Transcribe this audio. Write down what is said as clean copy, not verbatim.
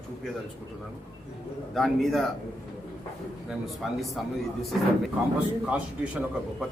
చూపించదలుచుకుంటున్నాను. దాని మీద మేము స్పందిస్తాము. This is constitution ఒక గొప్ప.